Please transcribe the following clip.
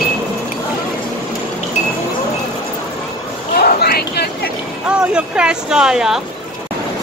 Oh my goodness. Oh, you crashed, Jaya.